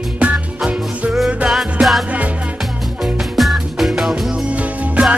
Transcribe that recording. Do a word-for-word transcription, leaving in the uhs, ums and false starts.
And no Sir Dance Daddy. Then a who.